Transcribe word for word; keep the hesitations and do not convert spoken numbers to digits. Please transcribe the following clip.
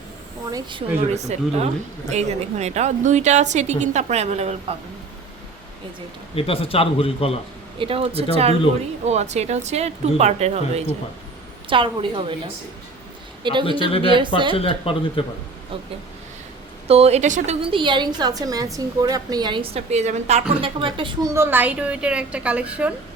অনেক সুন্দর এই সেটটা। দেখেন, দুই লহরি, এটা এই যে দেখুন, এটা দুইটা সেটই কিন্তু আপনারা অ্যাভেলেবেল পাবেন। এই যে এটা। এটা আছে চার ভরি গলা। এটা হচ্ছে চার এটাও দুই লহরি। ভরি। ও আচ্ছা, এটা হচ্ছে টু পার্টের হবে। এই যে হ্যাঁ, টু পার্ট। চার ভরি হবে এটা। এটাও কিন্তু আপনি চাইলে এটা এক পার্ট বিয়ের সেট। চাইলে এক পার্টও নিতে পারেন। ওকে, তো এটার সাথেও কিন্তু ইয়ারিংস আছে, ম্যাচিং করে আপনি ইয়ারিংসটা পেয়ে যাবেন। তারপর দেখাবো একটা সুন্দর লাইট ওয়েটের একটা কালেকশন।